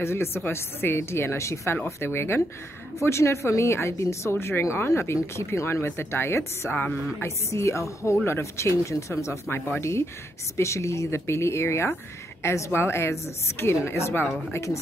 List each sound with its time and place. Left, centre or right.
0.0 s speech: left
7.2 s a woman's voice: left